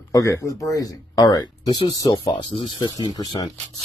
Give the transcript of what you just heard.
Okay. With brazing. All right. This is Silphos. This is 15%